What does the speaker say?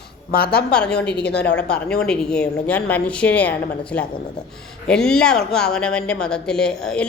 മതം പറഞ്ഞുകൊണ്ടിരിക്കുന്നവരവിടെ പറഞ്ഞുകൊണ്ടിരിക്കുകയുള്ളൂ. ഞാൻ മനുഷ്യരെയാണ് മനസ്സിലാക്കുന്നത്. എല്ലാവർക്കും അവനവന്റെ മതത്തിൽ.